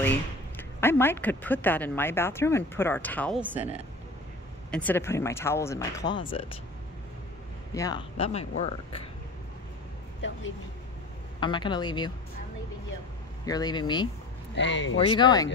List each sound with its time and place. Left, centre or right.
0.0 s speech: centre
4.6 s speech: centre
7.7 s speech: centre
10.2 s speech: left
11.3 s speech: centre
13.5 s speech: centre
14.5 s speech: left
15.0 s speech: centre